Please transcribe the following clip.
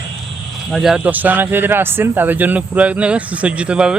আর যারা দর্শনার্থীরা আসছেন তাদের জন্য পুরো একদম সুসজ্জিতভাবে।